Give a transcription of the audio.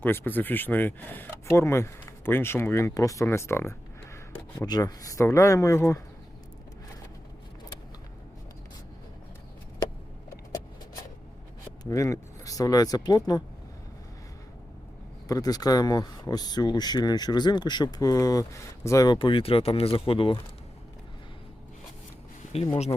Такої специфічної форми, по-іншому він просто не стане. Отже, вставляємо його. Він вставляється плотно. Притискаємо ось цю ущільнюючу резинку, щоб зайве повітря там не заходило. І можна